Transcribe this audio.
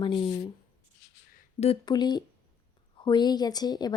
মানে দুধ পুলি হয়েই গেছে। এবার।